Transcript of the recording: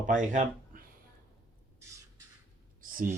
ไปครับ 4